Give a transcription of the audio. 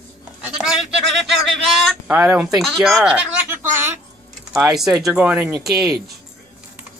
I don't think you are. I said you're going in your cage.